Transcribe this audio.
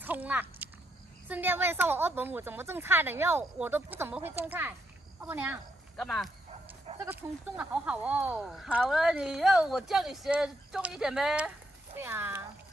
葱啊，顺便问一下我二伯母怎么种菜的，因为我都不怎么会种菜。二伯娘，干嘛？这个葱种的好好哦。好啊，你要我叫你学种一点呗。对啊。